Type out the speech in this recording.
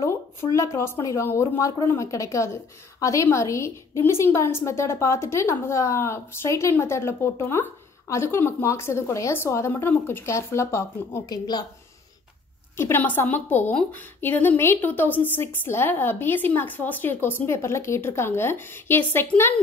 ஃபுல்லாக க்ராஸ் பண்ணிடுவாங்க, ஒரு மார்க் கூட நமக்கு கிடைக்காது. அதே மாதிரி டிமினிஷிங் பேலன்ஸ் மெத்தடை பார்த்துட்டு நம்ம ஸ்ட்ரைட் லைன் மெத்தடில் போட்டோம்னா அதுக்கும் நமக்கு மார்க்ஸ் எதுவும் கிடையாது. ஸோ அதை மட்டும் நம்ம கொஞ்சம் கேர்ஃபுல்லாக பார்க்கணும். ஓகேங்களா? இப்போ நம்ம சம்முக்கு போவோம். இது வந்து மே 2006 BSc maths first year question பேப்பரில் கேட்டிருக்காங்க. A second hand.